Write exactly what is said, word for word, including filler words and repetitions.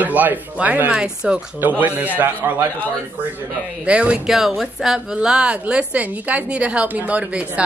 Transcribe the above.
Life. Why am I so close? The witness that our life is already crazy enough. There we go. What's up, vlog? Listen, you guys need to help me motivate.